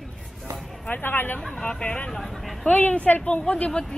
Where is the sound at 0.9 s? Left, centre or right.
Left.